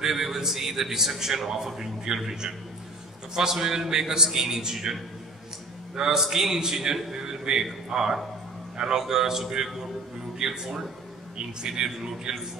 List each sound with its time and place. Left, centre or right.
0.0 s a man's voice: centre
5.9 s a man's voice: centre
7.1 s a sound: centre
7.9 s a man's voice: centre